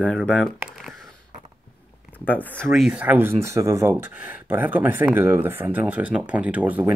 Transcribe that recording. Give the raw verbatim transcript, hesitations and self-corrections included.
There about about three thousandths of a volt. But I have got my fingers over the front, and also it's not pointing towards the window.